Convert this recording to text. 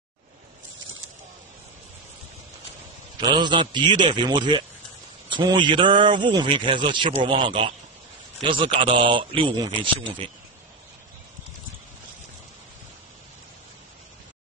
这是咱第一代飞毛腿，从1.5公分开始起步往上嘎，也是嘎到6公分、7公分。